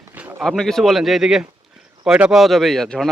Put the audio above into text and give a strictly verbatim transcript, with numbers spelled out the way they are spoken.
আপনি কিছু বলেন যে এইদিকে কয়টা পাওয়া যাবে ইয়া ঝর্ণা?